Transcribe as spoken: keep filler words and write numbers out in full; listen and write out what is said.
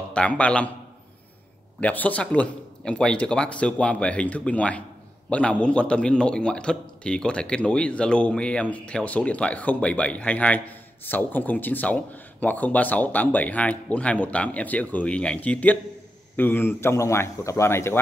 Tám ba lăm, đẹp xuất sắc luôn. Em quay cho các bác sơ qua về hình thức bên ngoài. Bác nào muốn quan tâm đến nội ngoại thất thì có thể kết nối Zalo với em theo số điện thoại không bảy bảy hai hai sáu không không chín sáu hoặc không ba sáu tám bảy hai bốn hai một tám. Em sẽ gửi hình ảnh chi tiết từ trong ra ngoài của cặp loa này cho các bác.